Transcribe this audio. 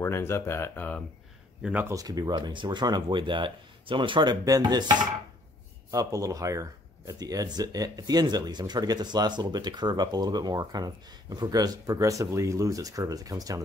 Where it ends up at, your knuckles could be rubbing. So we're trying to avoid that. So I'm going to try to bend this up a little higher at the ends at least. I'm trying to get this last little bit to curve up a little bit more, kind of, and progressively lose its curve as it comes down to